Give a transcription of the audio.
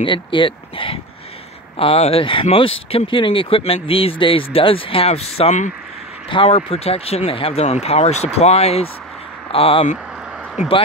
Most computing equipment these days does have some power protection. They have their own power supplies. But